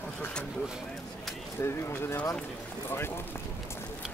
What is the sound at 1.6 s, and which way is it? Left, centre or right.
Speech, left.